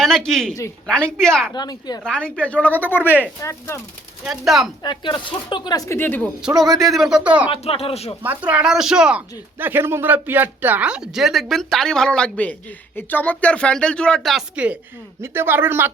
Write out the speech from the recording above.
নাকি? জি। Running pair. Running pair. Running pair জোড়া কত পড়বে? একদম। একদম। একেবারে ছোট্ট করে আজকে দিয়ে দিব। ছোট করে দিয়ে দিবেন কত? মাত্র 1800। মাত্র 1800। জি। দেখেন বন্ধুরা পিয়ারটা, যে দেখবেন তারই ভালো লাগবে। এই চমৎকার ফ্যান্টেল জোড়াটা আজকে নিতে পারবেন।